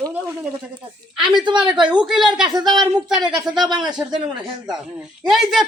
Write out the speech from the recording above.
আমি তোমারে কই, উকিলের কাছে যাও আর মুক্তারের কাছে যাও, বাংলাদেশের জন্য মনে হয় যাও। এই যে।